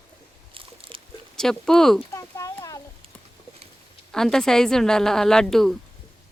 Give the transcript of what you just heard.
చెప్పు. అంత సైజు ఉండాలా లడ్డు?